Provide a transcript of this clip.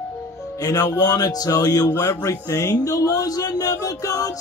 And I want to tell you everything, the ones that never got.